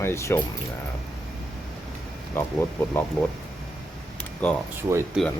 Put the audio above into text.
ให้ชมนะครับ ล็อกรถปลดล็อกรถ ก็ช่วยเตือน